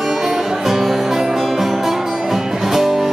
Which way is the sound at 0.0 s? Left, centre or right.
Centre.